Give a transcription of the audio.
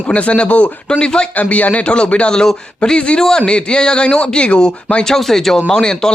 82 ဗို့ 25 ampere နဲ့ထုတ်လုပ်ပေးထားသလိုဘက်ထရီ0ကနေ100ရာခိုင်နှုန်းအပြည့်ကိုမိုင်60ကျော်မောင်းနှင်သွား။